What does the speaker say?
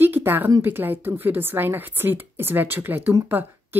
Die Gitarrenbegleitung für das Weihnachtslied Es werd scho glei dumper.